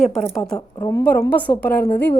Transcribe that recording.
அப்பரை பார்த்தோம். ரொம்ப ரொம்ப சூப்பராக இருந்தது.